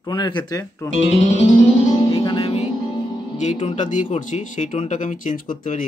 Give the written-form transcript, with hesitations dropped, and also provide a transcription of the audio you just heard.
টোনের ক্ষেত্রে টোন, এইখানে আমি যেই টোনটা দিয়ে করছি সেই টোনটাকে আমি চেঞ্জ করতে পারি।